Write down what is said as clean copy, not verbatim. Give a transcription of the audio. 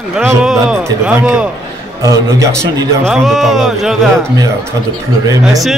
Jordan était le vainqueur. Le garçon, il est en train de parler avec l'autre, mais en train de pleurer même.